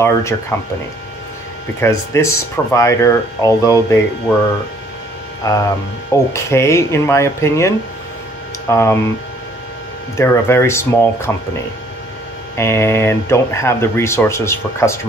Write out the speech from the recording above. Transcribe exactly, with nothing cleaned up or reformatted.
Larger company, because this provider, although they were um, okay in my opinion, um, they're a very small company and don't have the resources for customer.